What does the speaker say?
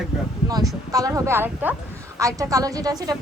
900। Colour হবে আরেকটা colour যেটা আছে এটা।